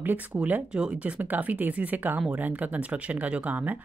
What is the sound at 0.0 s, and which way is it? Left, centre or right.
Speech, right.